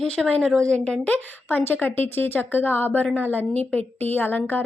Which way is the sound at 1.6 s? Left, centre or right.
Left.